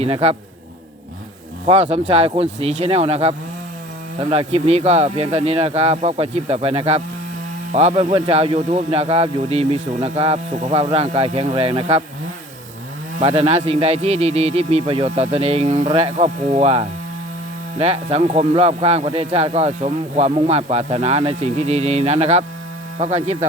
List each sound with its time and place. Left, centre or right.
0.0 s speech: right
1.6 s speech: right
13.1 s speech: right